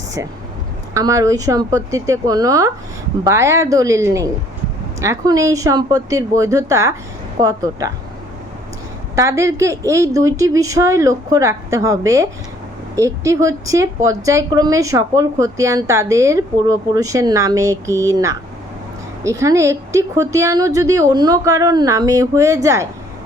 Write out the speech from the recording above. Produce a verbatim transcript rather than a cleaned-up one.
আমার ওই সম্পত্তিতে কোনো বায়া দলিল নেই, এখন এই সম্পত্তির বৈধতা কতটা? তাদেরকে এই দুইটি বিষয় লক্ষ্য রাখতে হবে। একটি হচ্ছে পর্যায়ক্রমে সকল খতিয়ান তাদের পূর্বপুরুষের নামে কি না। এখানে একটি খতিয়ানও যদি অন্য কারোর নামে হয়ে যায়।